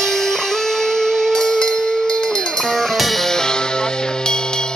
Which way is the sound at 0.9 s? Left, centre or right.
Centre.